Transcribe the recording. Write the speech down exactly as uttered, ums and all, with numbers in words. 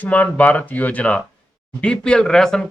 Ayushman Bharat Yojana. B P L ration.